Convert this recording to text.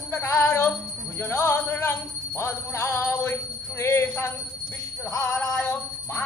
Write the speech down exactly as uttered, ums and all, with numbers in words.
অন্ধকার ভুজনতৃণং পদ্মনাভৈ সুরেশং বিশ্বধারায়।